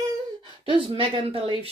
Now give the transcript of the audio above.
Does Meghan believe